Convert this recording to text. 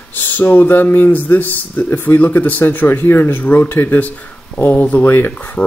So that means this, if we look at the centroid here and just rotate this all the way across.